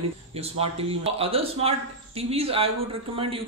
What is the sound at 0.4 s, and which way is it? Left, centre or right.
Speech, centre.